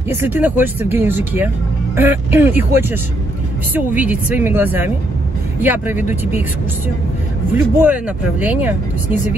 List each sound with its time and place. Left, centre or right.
0.1 s speech: centre
7.5 s speech: centre